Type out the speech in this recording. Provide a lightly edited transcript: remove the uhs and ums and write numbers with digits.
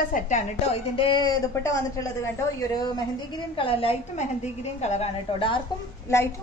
സെറ്റാണ് കേട്ടോ. ഇതിന്റെ ദുപ്പട്ട വന്നിട്ടുള്ളത് കണ്ടോ, ഈ ഒരു mehndi green colour, light mehndi green കളറാണ് കേട്ടോ. ഡാർക്കും ലൈറ്റും.